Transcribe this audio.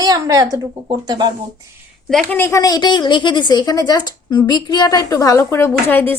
আমরা এতটুকু করতে পারবো। দেখেন এখানে এটাই লিখে দিছে, এখানে জাস্ট বিক্রিয়াটা একটু ভালো করে বুঝাই দিছে।